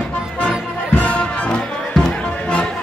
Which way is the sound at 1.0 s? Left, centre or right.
Left.